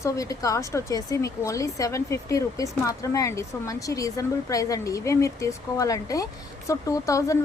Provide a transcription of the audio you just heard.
So వీటి cost వచ్చేసి మీకు ఓన్లీ 750 రూపీస్ మాత్రమే అండి. సో మంచి రీజనబుల్ ప్రైస్ అండి. ఇవే మీరు తీసుకోవాలంటే సో 2000.